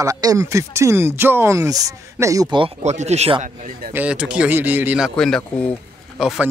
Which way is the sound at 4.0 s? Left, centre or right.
Centre.